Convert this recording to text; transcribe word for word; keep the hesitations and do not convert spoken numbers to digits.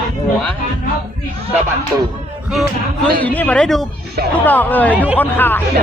หัว สะบัดตูด คือคืออีนี่มาได้ดูลูกดอกเลยดูคนขาย